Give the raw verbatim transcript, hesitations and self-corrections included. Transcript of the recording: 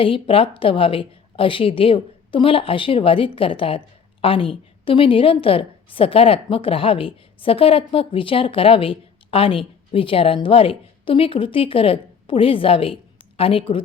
ही प्राप्त व्हावे अशी देव तुम्हाला आशीर्वादित करतात. आणि तुम्ही निरंतर सकारात्मक राहावे, सकारात्मक विचार करावे आणि विचारांद्वारे तुम्ही कृती करत पुढे जावे आणि कृती.